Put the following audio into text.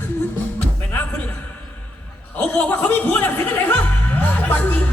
แม่นางคนนี้นะเขาบอกว่าเขามีผัวแล้วเห็นได้ไหนฮะ บ่จริง